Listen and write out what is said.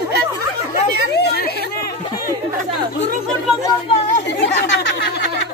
Kurukot magpapa.